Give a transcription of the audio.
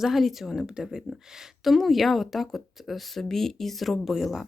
Взагалі цього не буде видно. Тому я отак от собі і зробила.